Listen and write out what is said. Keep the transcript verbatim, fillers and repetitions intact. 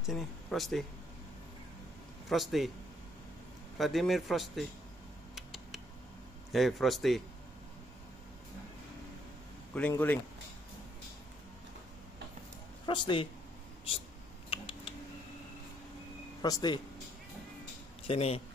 Sini, Frosty. Frosty. Vladimir Frosty. Hey, Frosty. Guling-guling. Frosty. Shh. Frosty. Sini.